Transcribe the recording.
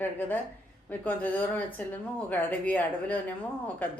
కదా. మీరు కొంత దూరం వచ్చేలేమో ఒక అడవిలోనేమో ఒక.